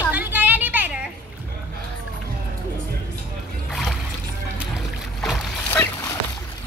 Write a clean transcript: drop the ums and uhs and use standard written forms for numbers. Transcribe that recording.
Gonna get any better?